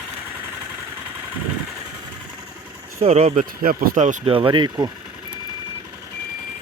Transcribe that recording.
Все робить. Я поставив собі аварійку.